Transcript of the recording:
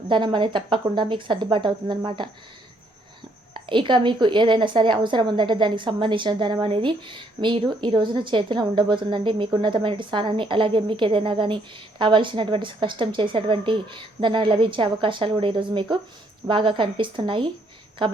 ధనం అనేది తప్పకుండా మీకు సర్దుబాటు అవుతుందన్నమాట. ఇక మీకు ఏదైనా సరే అవసరం ఉందంటే దానికి సంబంధించిన ధనం అనేది మీరు ఈ రోజున చేతిలో ఉండబోతుందండి. మీకు ఉన్నతమైన స్థానాన్ని, అలాగే మీకు ఏదైనా కానీ కావాల్సినటువంటి కష్టం చేసేటువంటి ధనం లభించే అవకాశాలు కూడా ఈరోజు మీకు బాగా కనిపిస్తున్నాయి.